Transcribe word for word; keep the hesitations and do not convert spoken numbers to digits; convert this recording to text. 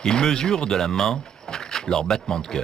Ils mesurent de la main leur battement de cœur.